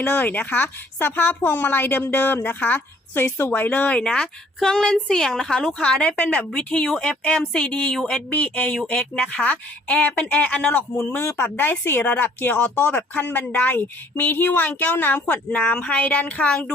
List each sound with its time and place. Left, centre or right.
0.0 s speech: left; by 16.7 s centre